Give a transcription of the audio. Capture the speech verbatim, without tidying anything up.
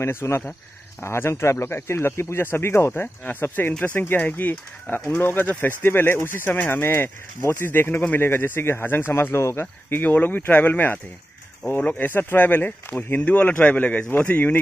मैंने सुना था हाजंग ट्राइब लोग का। एक्चुअली लक्की पूजा सभी का होता है। सबसे इंटरेस्टिंग क्या है कि उन लोगों का जो फेस्टिवल है उसी समय हमें बहुत चीज़ देखने को मिलेगा, जैसे कि हाजंग समाज लोगों का, क्योंकि वो लोग भी ट्राइबल में आते हैं और वो लोग ऐसा ट्राइबल है, वो हिंदू वाला ट्राइबल है गाइस, बहुत ही यूनिक।